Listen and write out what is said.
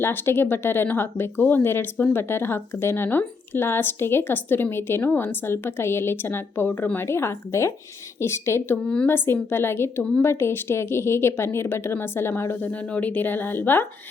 ಲಾಸ್ಟಿಗೆ ಬಟರನ್ನು ಹಾಕಬೇಕು. ಒಂದೆರಡು ಸ್ಪೂನ್ ಬಟರ್ ಹಾಕಿದೆ ನಾನು. ಲಾಸ್ಟಿಗೆ ಕಸ್ತೂರಿ ಮೇಥಿನೂ ಒಂದು ಸ್ವಲ್ಪ ಕೈಯಲ್ಲಿ ಚೆನ್ನಾಗಿ ಪೌಡ್ರು ಮಾಡಿ ಹಾಕಿದೆ. ಇಷ್ಟೇ, ತುಂಬ ಸಿಂಪಲಾಗಿ ತುಂಬ ಟೇಸ್ಟಿಯಾಗಿ ಹೇಗೆ ಪನ್ನೀರ್ ಬಟರ್ ಮಸಾಲ ಮಾಡೋದನ್ನು ನೋಡಿದ್ದೀರಲ್ಲ ಅಲ್ವಾ?